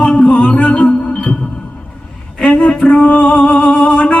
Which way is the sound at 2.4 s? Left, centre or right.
Left.